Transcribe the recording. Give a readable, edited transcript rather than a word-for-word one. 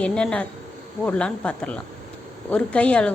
என்னென்ன போடலான்னு பார்த்துடலாம். ஒரு கை அளவு.